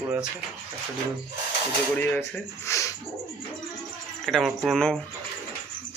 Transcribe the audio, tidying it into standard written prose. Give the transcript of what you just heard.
পড়ে আছে, একটা ডিম পুজো করিয়ে গেছে। এটা আমার পুরোনো।